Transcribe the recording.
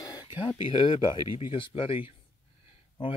Can't be her baby because bloody I